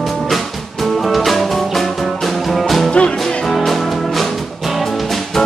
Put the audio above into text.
Do it again.